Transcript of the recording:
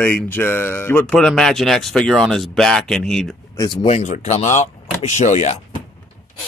Ranger. You would put a Imaginext figure on his back and his wings would come out. Let me show you.